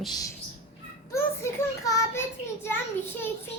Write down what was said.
Bunu sakın kaybetmeyeceğim bir şey için.